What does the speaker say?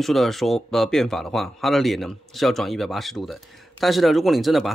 书的变法的话，他的脸呢是要转180度的。但是呢，如果你真的把